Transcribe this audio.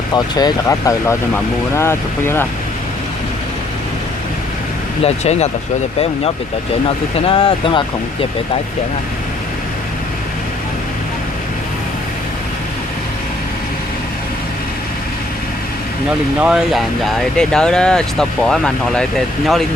Tos tsheb rov qab tawm los ces mam mus na tsoom phooj ywg na. Pliag tsheb nkag tom Suav ces peb mus nyob pem cov tsev no xwb thiab na, twb nqa khoom cia pem tas ib txhia na. Nyob li nyob yam dej dawb na, tsis tau pom mas hnov lawv tias nyob li.